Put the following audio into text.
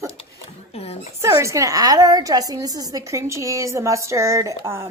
And so we're just going to add our dressing. This is the cream cheese, the mustard,